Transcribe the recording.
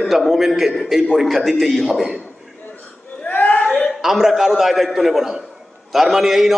প্রত্যেকটা মোমেনকে এই পরীক্ষা দিতেই হবে। আমরা কারো দায় দায়িত্ব নেব না। তার মানে এই।